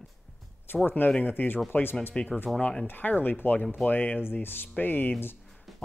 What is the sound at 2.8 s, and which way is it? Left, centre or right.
Speech, left.